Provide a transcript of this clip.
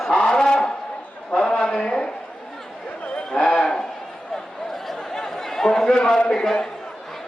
ஆனா பரவாயில்லையே. பொங்கல் வாழ்த்துக்கள்.